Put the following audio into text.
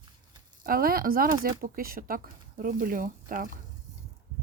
Але зараз я поки що так роблю. Так.